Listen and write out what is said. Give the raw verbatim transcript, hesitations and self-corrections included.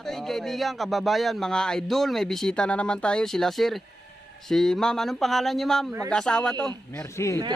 Kaibigan, kababayan, mga idol, may bisita na naman tayo sila sir. Si ma'am, anong pangalan niyo ma'am? Mag-asawa to. Merci.